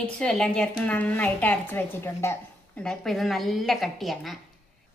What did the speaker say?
ഡേറ്റ്സും എല്ലാം ചേർത്ത് നന്നായിട്ട് അരച്ച് വെച്ചിട്ടുണ്ട്. ഇപ്പോൾ ഇത് നല്ല കട്ടിയാണ്.